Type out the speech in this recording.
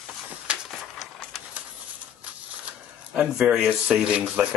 And various savings like